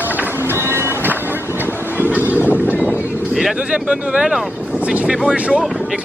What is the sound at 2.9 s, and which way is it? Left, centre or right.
Boat, right.